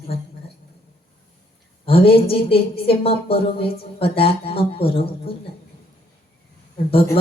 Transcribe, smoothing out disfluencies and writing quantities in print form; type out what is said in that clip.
મન કરે. હવે ચિત્ત શેમાં પરોવે છે? પદાર્થમાં પરોવતું નથી, પણ ભગવાન.